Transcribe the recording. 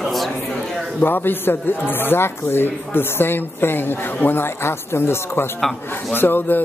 Robbie said exactly the same thing when I asked him this question. So the